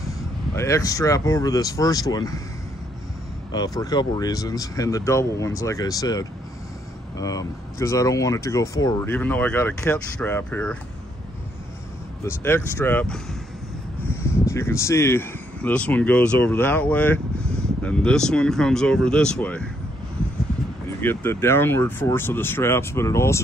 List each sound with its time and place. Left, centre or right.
0.6 s speech: centre
3.5 s speech: centre
12.2 s speech: centre
21.0 s speech: centre